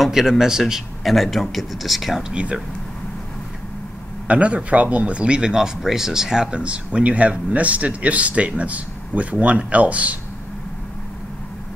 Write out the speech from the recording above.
Get a message, and I don't get the discount either. Another problem with leaving off braces happens when you have nested if statements with one else.